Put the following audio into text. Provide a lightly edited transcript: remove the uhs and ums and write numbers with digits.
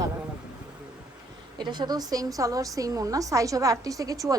এটার সাথেও same salwar, same ওড়না, সাইজ হবে 38 থেকে 44।